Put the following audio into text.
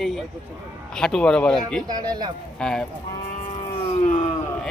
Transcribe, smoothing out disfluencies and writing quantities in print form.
এই হাঁটু বরাবর আর কি। হ্যাঁ।